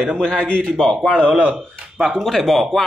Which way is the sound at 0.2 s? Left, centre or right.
Left.